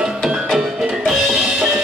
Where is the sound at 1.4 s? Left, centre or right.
Right.